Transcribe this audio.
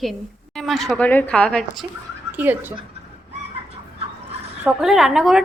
খেয়ে নি। মা সকালের খাওয়া খাচ্ছি। কী খাচ্ছ? সকালে রান্না করার।